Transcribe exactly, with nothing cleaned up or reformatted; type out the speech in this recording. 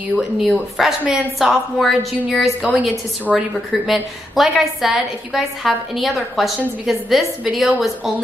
You new freshmen, sophomore, juniors going into sorority recruitment. Like I said, if you guys have any other questions, because this video was only